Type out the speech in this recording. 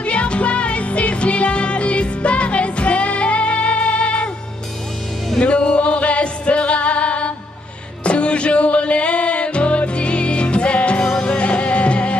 Viens pas et si le village disparaissait, nous on restera toujours les maudits pervers.